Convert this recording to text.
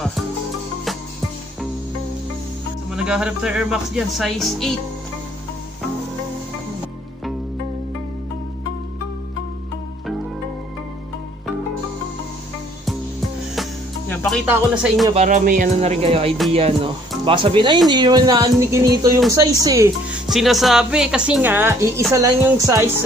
Sa mga naghahanap ng Air Max dyan, size 8. Yan, pakita ko na sa inyo para may ano na rin kayo idea, no. Baka sabihin, ay hindi naman na ni Quinito yung size eh. Sinasabi kasi nga, iisa lang yung size.